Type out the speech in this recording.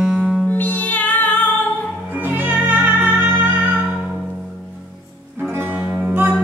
Meow, meow. But